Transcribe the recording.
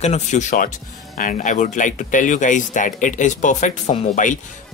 A few shots, and I would like to tell you guys that it is perfect for mobile.